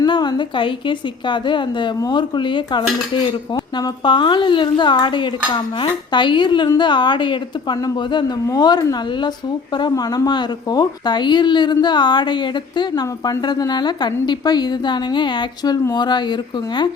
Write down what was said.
வந்து கைக்கே சிக்காது, அந்த மோருக்குள்ளேயே கலந்துட்டே இருக்கும். நம்ம பாலிலிருந்து ஆடை எடுக்காம தயிர்லேருந்து ஆடை எடுத்து பண்ணும்போது அந்த மோர் நல்லா சூப்பராக மணமாக இருக்கும். தயிர்லேருந்து ஆடை எடுத்து நம்ம பண்ணுறதுனால கண்டிப்பாக இதுதானுங்க ஆக்சுவல் மோராக இருக்குங்க.